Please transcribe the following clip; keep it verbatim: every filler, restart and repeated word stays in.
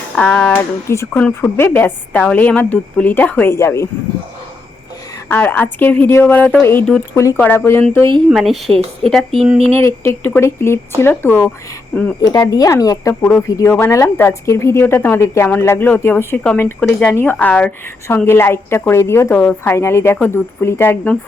আর কিছুক্ষণ ফুটবে, ব্যাস, তাহলেই আমার দুধ পুলিটা হয়ে যাবে। আর আজকের ভিডিও বলো তো এই দুধ পুলি করা পর্যন্তই মানে শেষ। এটা তিন দিনের একটু একটু করে ক্লিপ ছিল, তো এটা দিয়ে আমি একটা পুরো ভিডিও বানালাম। তো আজকের ভিডিওটা তোমাদের কেমন লাগলো অতি অবশ্যই কমেন্ট করে জানিও, আর সঙ্গে লাইকটা করে দিও। তো ফাইনালি দেখো দুধ পুলিটা একদম।